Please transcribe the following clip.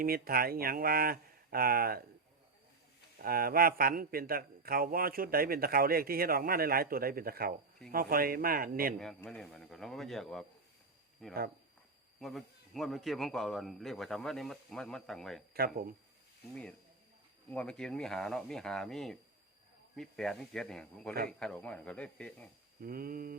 มิตถ่ายอิหยังว่า ว่าฝันเป็นตะเขาว่าชุดใดเป็นตะเขาเลขที่เฮ็ดออกมาหลายๆตัวใดเป็นตะเขาเฮาค่อยมาเน้น แม่นมันนี่มันก็เรามาแยกออก นี่ล่ะ ครับ งวดเมื่อกี้ผมก็เอาอันเลขประจำวันนี้มาตั้งไว้ ครับผม มี งวดเมื่อกี้มันมีหาเนาะมีหามีแปดมีเจ็ดเนี่ยผมก็เลยคัดออกมาก็เลยเป๊ะ อืม